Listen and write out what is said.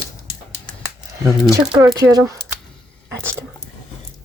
Çok korkuyorum. Açtım.